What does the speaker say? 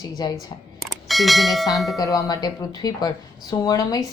જાય છે. શિવજીને શાંત કરવા માટે પૃથ્વી પર સુવર્ણમય.